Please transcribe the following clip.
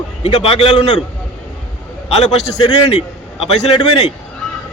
ఇంకా బాకీలు ఉన్నారు. వాళ్ళకి ఫస్ట్ సరిచేయండి. ఆ పైసలు ఎటుపోయినాయి?